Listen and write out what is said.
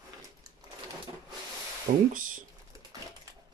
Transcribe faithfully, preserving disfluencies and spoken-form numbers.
Unks.